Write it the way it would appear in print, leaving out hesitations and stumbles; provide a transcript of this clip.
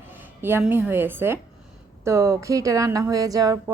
Yummy হয়েছে। তো ক্ষীরটা রান্না হয়ে যাওয়ার পর।